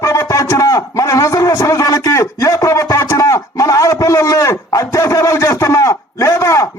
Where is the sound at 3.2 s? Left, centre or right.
Left.